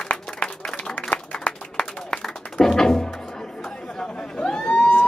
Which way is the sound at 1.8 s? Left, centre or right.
Centre.